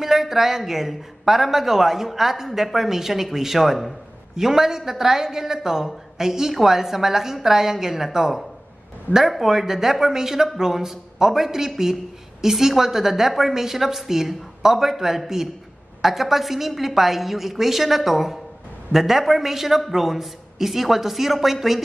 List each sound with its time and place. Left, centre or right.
0.0 s a man's voice: centre